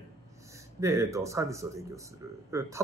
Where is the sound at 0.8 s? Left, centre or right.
Centre.